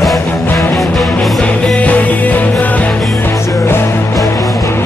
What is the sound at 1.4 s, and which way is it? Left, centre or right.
Music, centre.